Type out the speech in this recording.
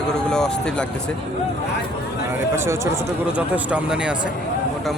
গরুগুলো অস্থির লাগতেছে। আর এপাশেও ছোট ছোট গরু যথেষ্ট আমদানি আছে মোটামুটি।